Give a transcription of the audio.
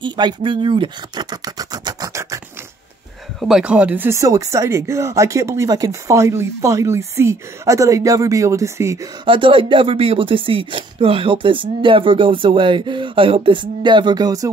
Eat my food. Oh my god, this is so exciting. I can't believe I can finally, finally see. I thought I'd never be able to see. I thought I'd never be able to see. Oh, I hope this never goes away. I hope this never goes away.